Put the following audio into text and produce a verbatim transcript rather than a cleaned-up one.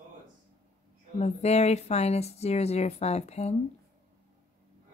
My very finest zero zero five pen.